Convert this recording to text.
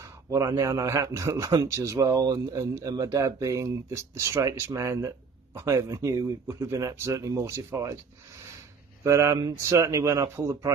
What I now know happened at lunch as well, and my dad being the straightest man that I ever knew would have been absolutely mortified. But certainly when I pulled the